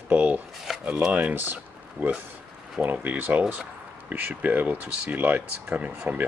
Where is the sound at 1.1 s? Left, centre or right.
Right.